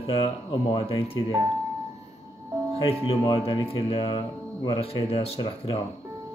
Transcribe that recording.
ئەو مەوادانی تێدایە، هەرێکی لەو مەوادانەی کە لە وەرەقەیەدا شەرح کراوە.